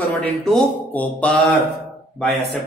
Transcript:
Convert into copper by.